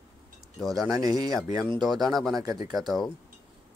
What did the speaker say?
Dodana nehi abiyam dodana banaka dikatau.